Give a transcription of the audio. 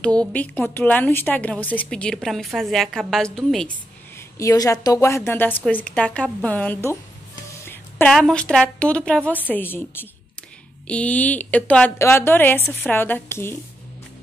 YouTube quanto lá no Instagram vocês pediram pra me fazer a cabaz do mês. E eu já tô guardando as coisas que tá acabando pra mostrar tudo pra vocês, gente. E eu adorei essa fralda aqui.